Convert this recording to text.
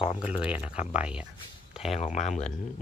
ร้อมกันเลยนะครับ ใบอะแทงออกมาเหมือน